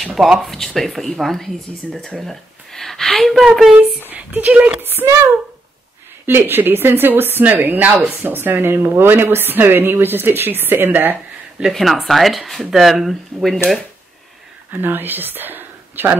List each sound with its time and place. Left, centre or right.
0.0 s speech: centre
1.9 s speech: centre
2.1 s speech: centre
4.1 s speech: right
4.7 s a woman's voice: right
6.2 s a woman's voice: right
11.8 s speech: centre
13.3 s speech: centre
14.7 s speech: right